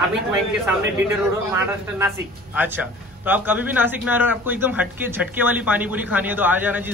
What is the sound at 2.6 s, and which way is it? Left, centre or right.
A man's voice, centre.